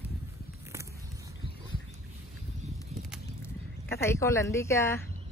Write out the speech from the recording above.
Cả thầy cô lên đi.